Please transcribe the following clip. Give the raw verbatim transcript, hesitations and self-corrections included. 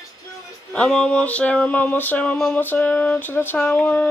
I'm almost there, I'm almost there, I'm almost there to the tower.